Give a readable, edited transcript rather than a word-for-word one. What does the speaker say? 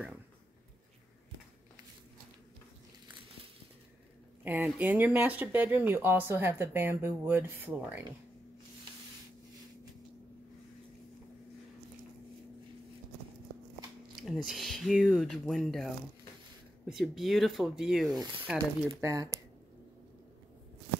And in your master bedroom, you also have the bamboo wood flooring. And this huge window with your beautiful view out of your back.